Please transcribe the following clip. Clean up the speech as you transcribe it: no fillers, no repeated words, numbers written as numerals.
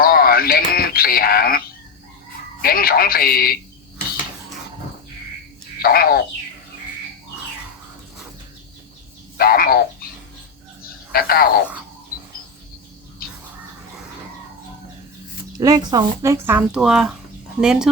ก็เน้นสี่หาง เน้น24 26 36และ96 เลขสองเลขสามตัว เน้นชุด